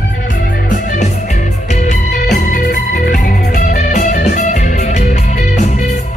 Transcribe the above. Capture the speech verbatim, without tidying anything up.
(no speech)